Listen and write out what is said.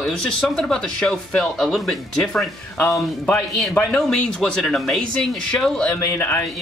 It was just something about the show felt a little bit different. By no means was it an amazing show. I mean,